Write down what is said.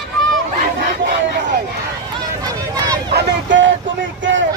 আমি কে, তুমি কে?